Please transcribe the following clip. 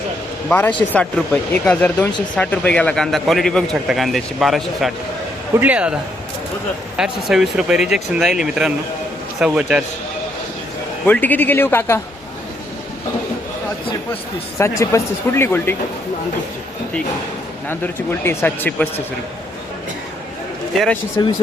1260 रुपये, 1260 रुपये गेला कांदा. क्वालिटी बघू शकता कांद्याची, 1260. कुठली आहे दादा? 426 रुपये रिजेक्शन जाईल मित्रांनो, 425. गोल्टी किती गेली हो काका? 735. 735. कुठली गोल्टी? ठीक आहे, नांदूरची गोल्टी 735 रुपये. 1326.